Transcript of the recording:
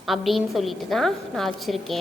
அப்படின்னு சொல்லிட்டு தான் நான் வச்சுருக்கேன்.